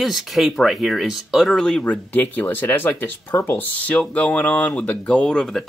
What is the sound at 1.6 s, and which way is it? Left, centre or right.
Speech, centre.